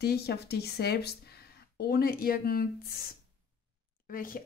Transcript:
dich, auf dich selbst, ohne irgendwelche